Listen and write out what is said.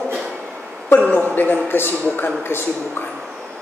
Penuh dengan kesibukan-kesibukan.